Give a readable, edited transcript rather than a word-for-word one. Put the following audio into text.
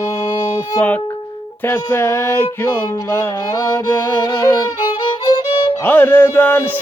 Ufak tefek yolları. Arıdan.